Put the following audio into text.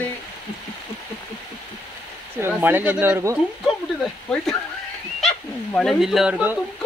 ಮಳೆ ನಿಲ್ಲೋವರೆಗೂ ತುಂಬ್ಕೊಂಡ್ಬಿಟ್ಟಿದೆ. ಮಳೆ ನಿಲ್ಲೋವರೆಗೂ.